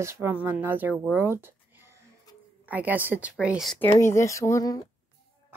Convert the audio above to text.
From another world. I guess it's pretty scary, this one.